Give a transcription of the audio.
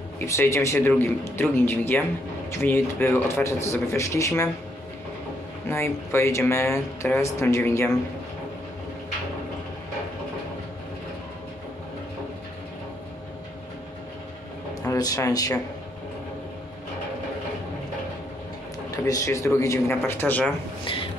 I przejdziemy się drugim dźwigiem. Drzwi były otwarte, to sobie weszliśmy. No i pojedziemy teraz tym dźwigiem. Ale trzęsie. To jeszcze jest drugi dźwig na parterze.